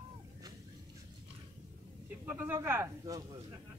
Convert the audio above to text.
শিব কত জোকা?